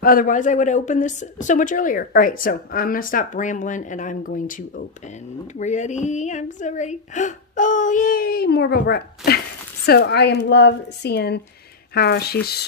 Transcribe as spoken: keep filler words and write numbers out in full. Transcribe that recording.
Otherwise, I would open this so much earlier. All right, so I'm gonna stop rambling and I'm going to open. Ready? I'm so ready. Oh, yay! More bubble wrap. So I am love seeing how she's